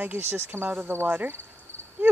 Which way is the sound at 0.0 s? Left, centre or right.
Right.